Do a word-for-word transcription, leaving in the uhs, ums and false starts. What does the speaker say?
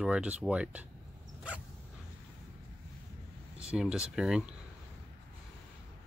Where I just wiped. You see him disappearing?